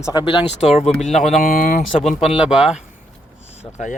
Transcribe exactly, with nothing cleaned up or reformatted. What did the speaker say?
Sa kabilang store, bumili na ako ng sabon panlaba. Sa kaya.